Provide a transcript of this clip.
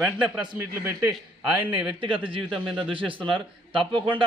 వెంటనే ప్రెస్ మీట్లు పెట్టి ఆయన్ని వ్యక్తిగత జీవితం మీద దూషిస్తున్నారు. తప్పకుండా.